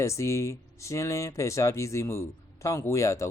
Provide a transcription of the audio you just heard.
စီးရှင်းလင်းဖယ်ရှားပြီးစီးမှု1930။